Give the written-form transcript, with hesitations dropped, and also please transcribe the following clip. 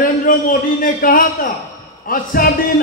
Narendra Modi ने कहा था, अच्छा दिन।